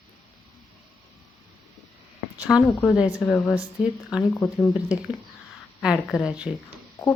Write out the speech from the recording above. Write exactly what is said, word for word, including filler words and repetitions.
छान उकळू द्यायचं व्यवस्थित आणि कोथिंबीर देखील ॲड करायची. खूप.